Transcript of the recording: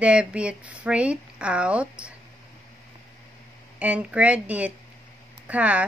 Debit freight out and credit cash.